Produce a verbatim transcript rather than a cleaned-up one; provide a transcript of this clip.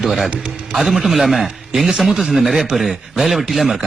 வராது. அது மட்டும் இல்லாம எங்க சமூகத்தை சேர்ந்த நிறைய பேர் வேலை வெட்டி இல்லாம இருக்காங்க.